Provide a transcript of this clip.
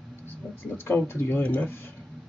So let's go to the IMF.